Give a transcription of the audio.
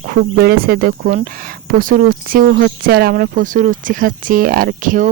খুব বেড়েছে দেখুন, প্রচুর উচ্চিও হচ্ছে আর আমরা প্রচুর উচ্চি খাচ্ছি আর খেয়েও।